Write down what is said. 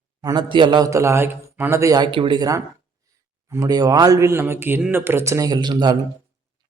மனத்தை அல்லாஹ் தஆலா மனதை ஆக்கி விடுகிறான். நம்முடைய வாழ்வில் நமக்கு என்ன பிரச்சனைகள் இருந்தாலும்.